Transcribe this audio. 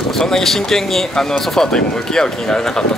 そんなに真剣にソファーと今向き合う気になれなかった。